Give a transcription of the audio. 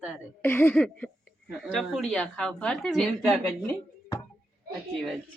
તારે ચપુડિયા ખાવ ભારતી. જીવતા જ નહીં, સાચી વાત છે.